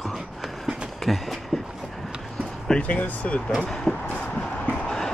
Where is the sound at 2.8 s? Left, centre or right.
Left.